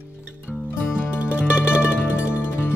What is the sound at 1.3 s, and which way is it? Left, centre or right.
Music, right.